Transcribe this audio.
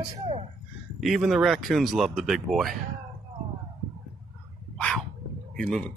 Even the raccoons love the big boy. Wow, he's moving.